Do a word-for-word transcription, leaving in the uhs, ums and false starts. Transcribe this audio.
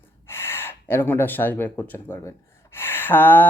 এরকম একটা শ্বাস বের উচ্চারণ করবেন। হা।